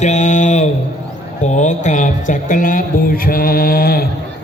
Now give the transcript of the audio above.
เจ้า ขอกราบสักการะบูชา